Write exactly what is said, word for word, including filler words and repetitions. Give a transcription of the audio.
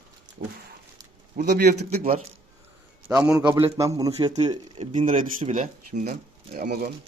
Uf. Burada bir yırtıklık var. Ben bunu kabul etmem. Bunun fiyatı bin liraya düştü bile şimdiden. E, Amazon.